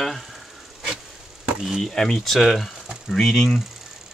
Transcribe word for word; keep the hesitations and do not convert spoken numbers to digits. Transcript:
The ammeter reading.